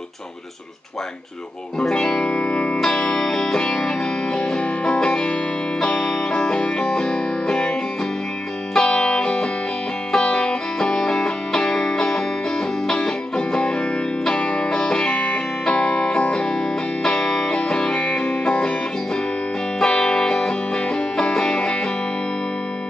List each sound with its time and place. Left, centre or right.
1.8 s music: centre
8.7 s music: left
19.8 s music: left